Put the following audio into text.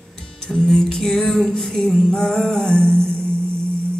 To make you feel mine.